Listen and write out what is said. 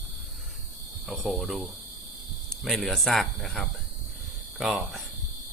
โอ้โห ดู ไม่เหลือซากนะครับ ก็